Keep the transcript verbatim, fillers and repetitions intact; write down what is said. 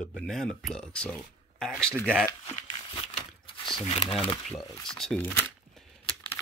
The banana plug. So I actually got some banana plugs too.